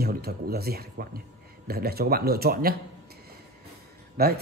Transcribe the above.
Nhiều điện thoại cũ giá rẻ các bạn nhé, để cho các bạn lựa chọn nhé. Đấy.